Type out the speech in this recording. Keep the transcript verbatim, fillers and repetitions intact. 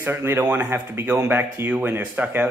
Certainly don't want to have to be going back to you when they're stuck out.